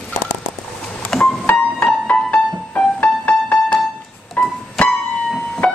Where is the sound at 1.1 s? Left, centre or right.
Centre.